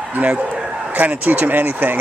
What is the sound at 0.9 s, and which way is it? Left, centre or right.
Speech, right.